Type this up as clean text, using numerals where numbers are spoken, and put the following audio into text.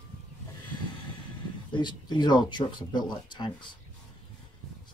These old trucks are built like tanks.